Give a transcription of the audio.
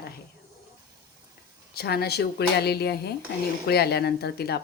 आहे. छान अशी उकळी आलेली आहे आणि उकळी आल्यानंतर तिला.